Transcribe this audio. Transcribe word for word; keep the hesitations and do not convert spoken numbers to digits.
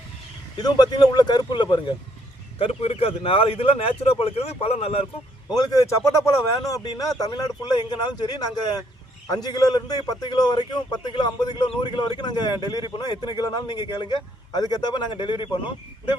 இதுவும் பார்த்தீங்கன்னா உள்ள கருப்பு இல்லை பாருங்க, கருப்பு இருக்காது. நான் இதெல்லாம் நேச்சுரலாக பழுக்கிறது, பழம் நல்லா இருக்கும். உங்களுக்கு சப்போட்டா பழம் வேணும் அப்படின்னா தமிழ்நாடு ஃபுல்லாக எங்கேனாலும் சரி, நாங்கள் அஞ்சு கிலோலேருந்து பத்து கிலோ வரைக்கும், பத்து கிலோ, ஐம்பது கிலோ, நூறு கிலோ வரைக்கும் நாங்கள் டெலிவரி பண்ணுவோம். எத்தனை கிலோனாலும் நீங்கள் கேளுங்க, அதுக்கேற்ற நாங்கள் டெலிவரி பண்ணுவோம். இந்த.